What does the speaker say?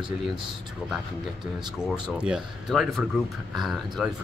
Resilience to go back and get the score. So delighted for the group and delighted for.